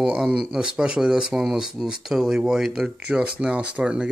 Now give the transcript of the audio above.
Especially this one was totally white. They're just now starting to